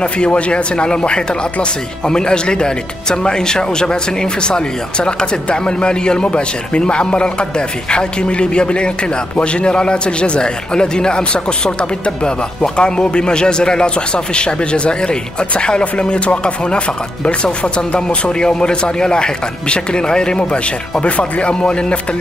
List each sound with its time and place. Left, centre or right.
0.3 s speech: left
21.0 s speech: left